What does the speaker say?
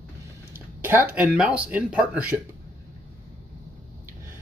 Cat and Mouse in Partnership.